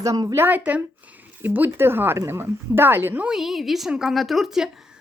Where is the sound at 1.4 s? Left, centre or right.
Right.